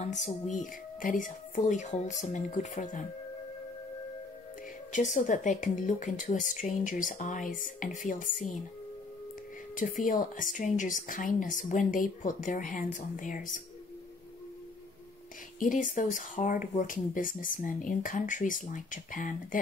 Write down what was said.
Once a week that is fully wholesome and good for them, just so that they can look into a stranger's eyes and feel seen, to feel a stranger's kindness when they put their hands on theirs. It is those hard-working businessmen in countries like Japan that